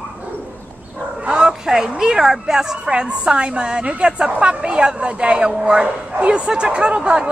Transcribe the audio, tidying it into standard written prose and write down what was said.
Okay, meet our best friend Simon, who gets a Puppy of the Day award. He is such a cuddlebug.